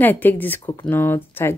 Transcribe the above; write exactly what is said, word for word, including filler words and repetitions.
I take this coconut, I.